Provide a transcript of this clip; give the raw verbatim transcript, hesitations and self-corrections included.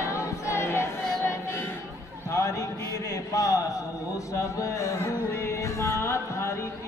सरस्वती। थारी कृपा सो सब हुए माँ, थारी।